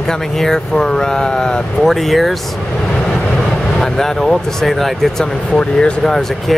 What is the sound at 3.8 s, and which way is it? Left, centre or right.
Speech, centre.